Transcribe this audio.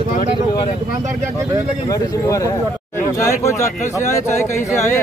दुकानदार के आगे भी नहीं लगेगी। चाहे कोई जाखल से आए, चाहे कहीं से आए।